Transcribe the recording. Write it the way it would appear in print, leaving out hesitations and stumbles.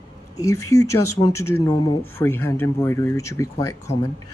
If you just want to do normal freehand embroidery, which would be quite common,